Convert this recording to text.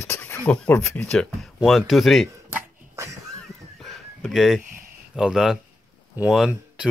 Take one more picture. 1, 2, 3. Okay, hold on. 1, 2.